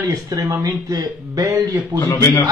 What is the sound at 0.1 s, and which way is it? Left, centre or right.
Speech, right.